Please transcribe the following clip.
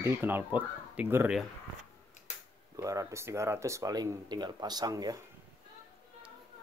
Knalpot Tiger ya. 200-300 paling tinggal pasang ya.